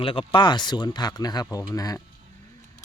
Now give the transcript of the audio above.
แล้วก็ป้าสวนผักนะครับผมนะฮะ